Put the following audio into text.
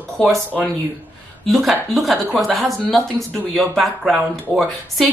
Course on you. Look at the course that has nothing to do with your background, or say.